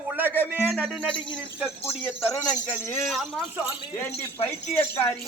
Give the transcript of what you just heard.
உலகமே நடுநடுங்கி நிற்கக்கூடிய தருணங்களில் ஆமாம் சுவாமி. ஏண்டி பைத்தியக்காரி.